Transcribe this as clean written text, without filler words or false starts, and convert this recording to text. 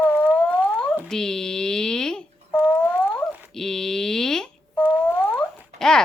D, E, F.